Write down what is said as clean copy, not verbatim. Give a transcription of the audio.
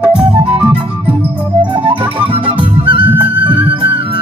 (no speech)